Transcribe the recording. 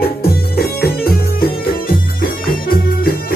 (no speech)